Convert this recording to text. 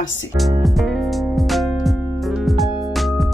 Ase.